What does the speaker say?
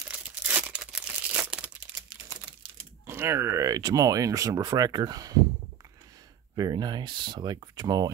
All right, Jamal Anderson refractor. Very nice. I like Jamal